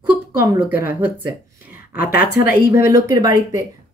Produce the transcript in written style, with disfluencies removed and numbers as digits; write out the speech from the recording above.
খুব কম লোকের হয় হচ্ছে। আর তাছাড়া এইভাবে লোকের বাড়িতে।